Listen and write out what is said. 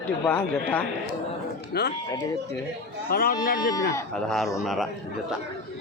బా జత? ఎట్లా చెప్తే? 16.5 చెప్పిన. 16.5 జత.